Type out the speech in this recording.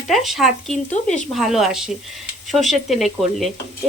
স্বাদ কিন্তু বেশ ভালো আসে সর্ষের তেলে করলে।